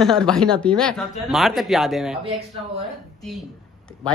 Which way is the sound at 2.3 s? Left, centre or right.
Right.